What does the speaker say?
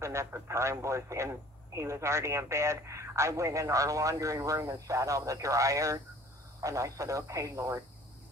At the time he was already in bed. I went in our laundry room and sat on the dryer, and I said, okay, Lord,